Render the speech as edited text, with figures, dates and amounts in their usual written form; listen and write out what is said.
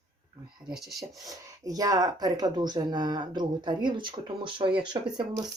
Ой, гаряче ще. Я перекладу вже на другу тарілочку, тому що якщо б це було